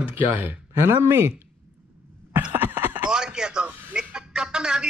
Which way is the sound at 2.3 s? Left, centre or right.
Right.